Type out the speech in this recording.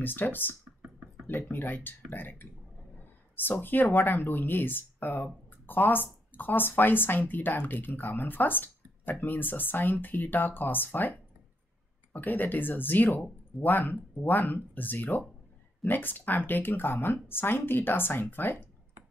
Steps. Let me write directly. So here what I'm doing is cos phi sin theta I'm taking common first. That means sin theta cos phi. Okay, that is a 0 1 1 0. Next I'm taking common sin theta sin phi.